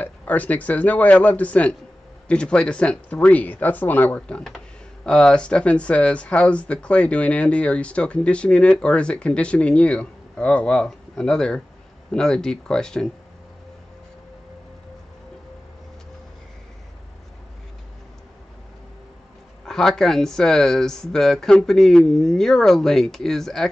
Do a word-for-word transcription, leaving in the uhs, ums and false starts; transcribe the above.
Arsenic says, no way, I love Descent. Did you play Descent three? That's the one I worked on. Uh, Stefan says, how's the clay doing, Andy? Are you still conditioning it, or is it conditioning you? Oh, wow. Another, another deep question. Hakan says, the company Neuralink is